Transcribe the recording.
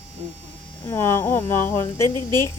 มอง โอ้ มองคนเต้นดิกๆ